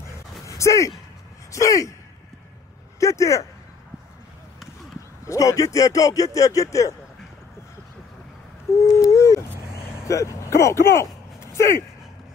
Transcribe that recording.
See. Speed. Get there. Let's go, get there, go, get there, get there. Come on, come on. See.